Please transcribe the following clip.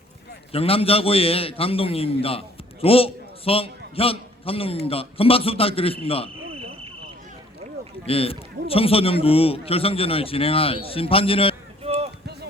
경남자고의 감독님입니다. 조성현 감독님입니다. 큰 박수 부탁드리겠습니다. 예, 청소년부 결승전을 진행할 심판진을.